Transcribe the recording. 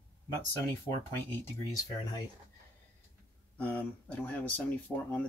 About 74.8 degrees Fahrenheit. I don't have a 74 on the